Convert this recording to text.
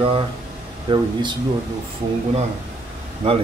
Já é o início do fungo na lenha.